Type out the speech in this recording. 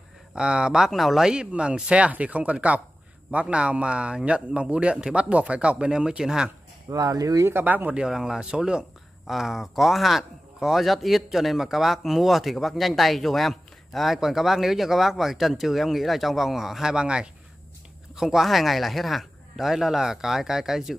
Bác nào lấy bằng xe thì không cần cọc, bác nào mà nhận bằng bưu điện thì bắt buộc phải cọc bên em mới chuyển hàng. Và lưu ý các bác một điều rằng là số lượng có hạn, có rất ít, cho nên mà các bác mua thì các bác nhanh tay dùm em. Đấy, còn các bác nếu như các bác mà chần chừ em nghĩ là trong vòng 2-3 ngày, không quá 2 ngày là hết hàng. Đấy là cái dự.